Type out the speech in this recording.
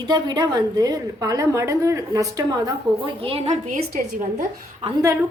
இதை விட வந்து பல மடங்கு நஷ்டமாக தான் போகும். ஏன்னா வேஸ்டேஜ் வந்து அந்த அளவுக்கு.